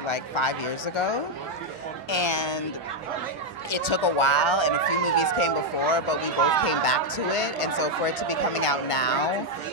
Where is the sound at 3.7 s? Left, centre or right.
Left.